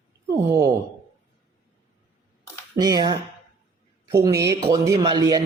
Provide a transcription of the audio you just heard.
โอ้โห นี่ฮะ พรุ่งนี้คนที่มาเรียน